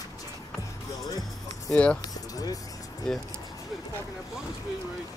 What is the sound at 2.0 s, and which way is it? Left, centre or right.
Music, left.